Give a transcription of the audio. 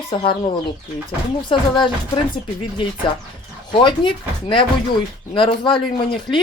Все гарно вилуплюється. Тому все залежить, в принципі, від яйця. Ходнік, не воюй, не розвалюй мені хліб.